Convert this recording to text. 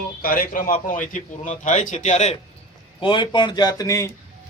કાર્યક્રમ આપણો અહીંથી પૂર્ણ થાય છે ત્યારે કોઈ પણ જાતની